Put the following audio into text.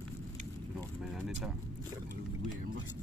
Ro mei na ni ta.